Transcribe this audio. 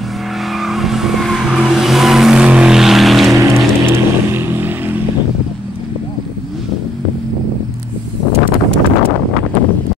(no speech)